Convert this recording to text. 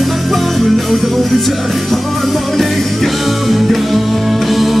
脈搏流動着渴望的感覺。